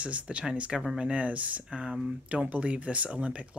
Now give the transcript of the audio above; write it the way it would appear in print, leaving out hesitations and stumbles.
As the Chinese government is, don't believe this Olympic.